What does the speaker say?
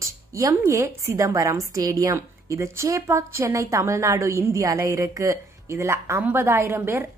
MA Chidambaram stadium. இது சேப்பாக், சென்னை, தமிழ்நாடு, இந்தியால இருக்கு. இதுல 50,000 பேர்.